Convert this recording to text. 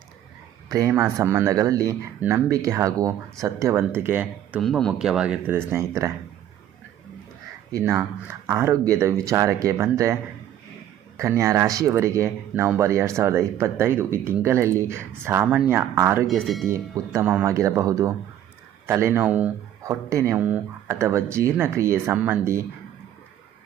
ಪ್ರೇಮ ಸಂಬಂಧಗಳಲ್ಲಿ ನಂಬಿಕೆ ಹಾಗೂ ಸತ್ಯವಂತಿಕೆ ತುಂಬ ಮುಖ್ಯವಾಗಿರ್ತದೆ ಸ್ನೇಹಿತರೆ. ಇನ್ನು ಆರೋಗ್ಯದ ವಿಚಾರಕ್ಕೆ ಬಂದರೆ, ಕನ್ಯಾ ರಾಶಿಯವರಿಗೆ ನವೆಂಬರ್ 2025 ಈ ತಿಂಗಳಲ್ಲಿ ಸಾಮಾನ್ಯ ಆರೋಗ್ಯ ಸ್ಥಿತಿ ಉತ್ತಮವಾಗಿರಬಹುದು. ತಲೆನೋವು, ಹೊಟ್ಟೆ ನೋವು ಅಥವಾ ಜೀರ್ಣಕ್ರಿಯೆ ಸಂಬಂಧಿ.